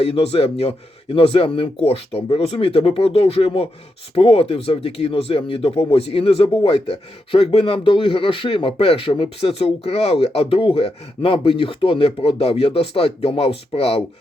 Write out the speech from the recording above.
Іноземним коштом. Ви розумієте, ми продовжуємо спротив завдяки іноземній допомозі. І не забувайте, що якби нам дали грошима, перше, ми б все це украли, а друге, нам би ніхто не продав. Я достатньо мав справ.